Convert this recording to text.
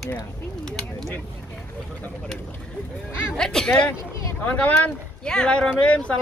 Ya. Oke, kawan-kawan, bismillahirrahmanirrahim.